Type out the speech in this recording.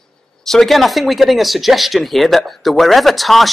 So again, I think we're getting a suggestion here that wherever Tarshish